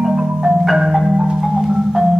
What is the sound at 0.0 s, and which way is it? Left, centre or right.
Marimba, centre.